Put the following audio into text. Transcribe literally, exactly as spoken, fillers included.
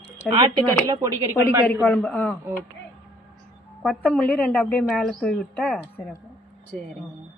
ஆட்டுக்கறியில் பொடிக்கறி. பொடிக்கறி குழம்பு. ஆ. ஓகே. கொத்தமல்லி ரெண்டு அப்படியே மேலே தூவி விட்டா சரியாக போகும். சரிங்க.